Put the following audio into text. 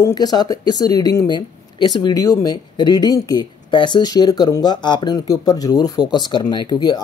लोगों के साथ इस रीडिंग में, इस वीडियो में रीडिंग के पैसेज शेयर करूंगा, आपने उनके ऊपर जरूर फोकस करना है, क्योंकि।